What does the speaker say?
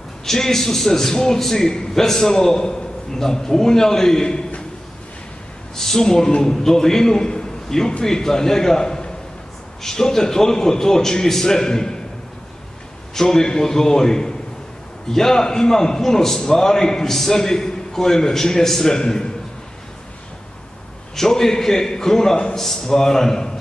Čiji su se zvuci veselo napunjali sumornu dolinu i upita njega: što te toliko to čini sretnim? Čovjek mu odgovori: ja imam puno stvari pri sebi koje me čine sretnim. Čovjek je kruna stvaranja.